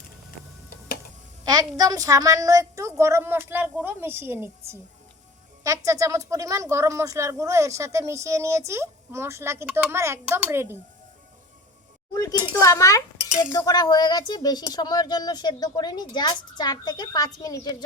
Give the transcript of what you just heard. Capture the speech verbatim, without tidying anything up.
একদম সামান্য একটু গরম মশলার গুঁড়ো মিশিয়ে নিচ্ছি। এক চা চামচ পরিমাণ গরম মশলার গুঁড়ো এর সাথে মিশিয়ে নিয়েছি। মশলা কিন্তু আমার একদম রেডি। ফুল কিন্তু আমার সেদ্ধ করা হয়ে গেছে। বেশি সময়ের জন্য সেদ্ধ করিনি, জাস্ট চার থেকে পাঁচ মিনিটের।